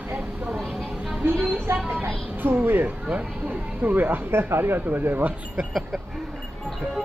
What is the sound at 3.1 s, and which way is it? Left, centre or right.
Speech, right.